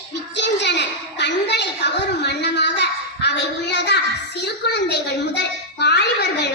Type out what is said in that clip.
விற்கின்றனர். கண்களை கவரும் வண்ணமாக அவை உள்ளதால் சிறு குழந்தைகள் முதல் வாலிபர்கள்.